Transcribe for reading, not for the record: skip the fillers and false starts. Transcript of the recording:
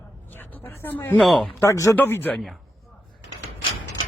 Tak samo jak No, także do widzenia.